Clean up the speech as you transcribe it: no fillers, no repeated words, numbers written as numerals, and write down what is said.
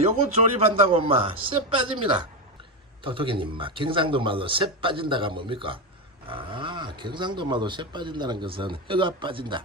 요거 조립한다고 엄마 쎄 빠집니다. 톡톡이님 막 경상도 말로 쎄 빠진다가 뭡니까? 아, 경상도 말로 쎄 빠진다는 것은 혀가 빠진다.